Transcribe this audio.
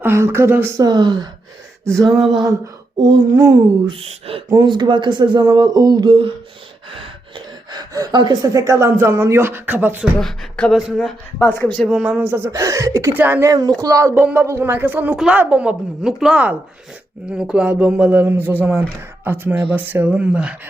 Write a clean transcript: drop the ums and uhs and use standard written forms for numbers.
Arkadaşlar, canavar olmuş. Gördüğünüz gibi arkadaşlar, canavar oldu. Arkadaşlar, tekrardan canlanıyor. Kapat şunu. Kapat şunu. Başka bir şey bulmamız lazım. İki tane nukleer bomba buldum arkadaşlar. Nukleer bomba buldum. Nukleer. Nukleer bombalarımızı o zaman atmaya başlayalım da.